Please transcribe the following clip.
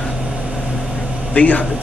The